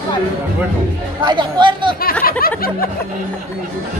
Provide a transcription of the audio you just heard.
De acuerdo. Ay, de acuerdo.